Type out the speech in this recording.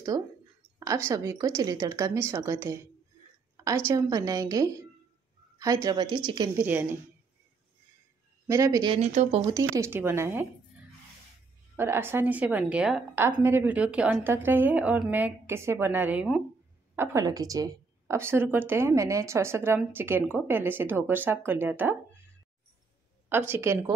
तो आप सभी को चिली तड़का में स्वागत है। आज हम बनाएंगे हैदराबादी चिकन बिरयानी। मेरा बिरयानी तो बहुत ही टेस्टी बना है और आसानी से बन गया। आप मेरे वीडियो के अंत तक रहिए और मैं कैसे बना रही हूँ आप फॉलो कीजिए। अब शुरू करते हैं। मैंने 600 ग्राम चिकन को पहले से धोकर साफ कर लिया था। अब चिकन को